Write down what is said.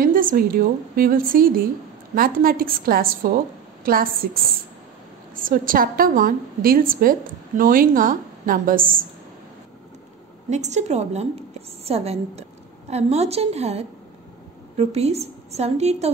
In this video, we will see the Mathematics Class 4, Class 6. So chapter 1 deals with knowing our numbers. Next problem, 7th. A merchant had rupees 78,000.